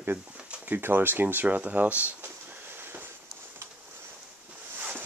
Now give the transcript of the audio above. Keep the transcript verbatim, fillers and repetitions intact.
Good, good color schemes throughout the house.